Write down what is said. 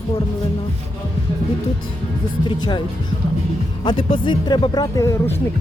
Оформлено. І тут зустрічають. А депозит треба брати, рушник.